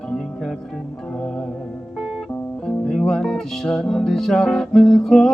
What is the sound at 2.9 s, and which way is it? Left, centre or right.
Music, centre.